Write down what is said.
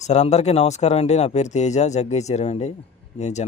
Sir అందరికీ నమస్కారం అండి. నా పేరు తేజ జగ్గయ్య అండి. నేను.